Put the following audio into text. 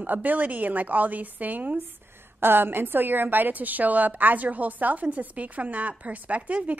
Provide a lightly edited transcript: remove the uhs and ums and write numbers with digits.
ability and like all these things. And so you're invited to show up as your whole self and to speak from that perspective.